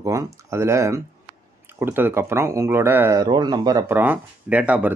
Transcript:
இருக்கும். அதில் கொடுத்ததுக்கப்புறம் உங்களோட ரோல் நம்பர் அப்புறம் date of birth.